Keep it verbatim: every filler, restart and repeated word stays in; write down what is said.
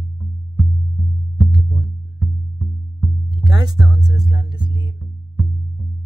Gebunden. Die Geister unseres Landes leben.